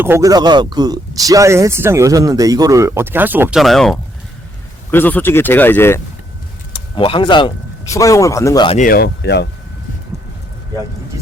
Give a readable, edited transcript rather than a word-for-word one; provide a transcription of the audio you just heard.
거기다가 그 지하에 헬스장 여셨는데 이거를 어떻게 할 수가 없잖아요. 그래서 솔직히 제가 이제 뭐 항상 추가 요금을 받는 건 아니에요. 그냥.